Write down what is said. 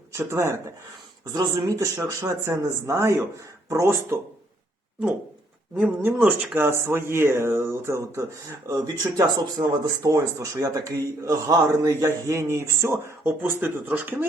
Четверте, зрозуміти, що якщо я це не знаю, просто, ну, немножечко своє оце от відчуття собственного достоинства, що я такий гарний, я геній, все, опустити трошки.